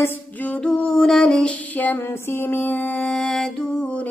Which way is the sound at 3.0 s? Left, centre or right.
Left.